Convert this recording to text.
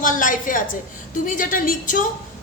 লাইফে আছে। তুমি যেটা লিখছো।